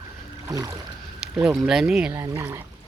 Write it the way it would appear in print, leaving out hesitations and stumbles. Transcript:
ลมแล้วนี่ละนาด